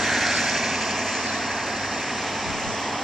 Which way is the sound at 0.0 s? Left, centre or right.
Centre.